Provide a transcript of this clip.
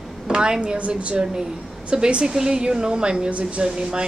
My music journey. So basically, you know my music journey, my